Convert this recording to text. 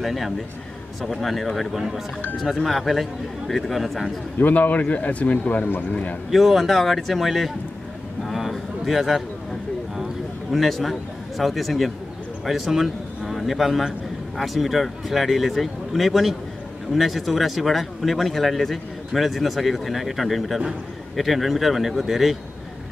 नै हामीले सपोर्ट मानेर अगाडि बढ्नुपर्छ। यसमा चाहिँ म आफैलाई प्रेरित गर्न चाहन्छु। योभन्दा अगाडिको एचिभमेन्टको बारेमा भनिदिनु यहाँ। योभन्दा अगाडि चाहिँ मैले 2019मा south Asian game अहिलेसम्म नेपालमा 800 मिटर खेलाडीले चाहिँ कुनै पनि 1984बाट कुनै पनि खेलाडीले चाहिँ मेडल जित्न सकेको थिएन 800 मिटरमा। 800 मिटर भनेको धेरै।